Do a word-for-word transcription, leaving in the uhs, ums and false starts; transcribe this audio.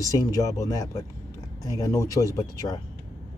Same job on that, but I ain't got no choice but to try.